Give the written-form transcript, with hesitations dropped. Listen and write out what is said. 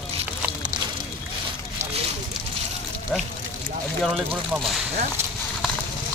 હે 11 લેખ ભરત મામા.